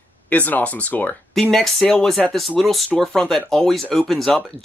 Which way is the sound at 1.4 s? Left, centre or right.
Centre.